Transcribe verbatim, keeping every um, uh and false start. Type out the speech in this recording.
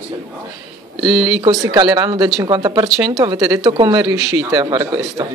I costi caleranno del cinquanta per cento, avete detto, come riuscite a fare questo?